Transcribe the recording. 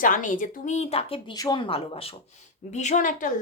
জানে যে তুমি তাকে ভীষণ ভালোবাসো, ভীষণ একটা।